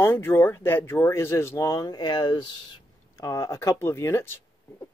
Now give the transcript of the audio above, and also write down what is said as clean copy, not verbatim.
Long drawer. That drawer is as long as a couple of units.